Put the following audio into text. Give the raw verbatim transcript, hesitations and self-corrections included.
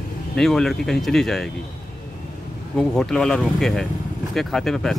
नहीं वो लड़की कहीं चली जाएगी, वो होटल वाला रोके है, उसके खाते में पैसा।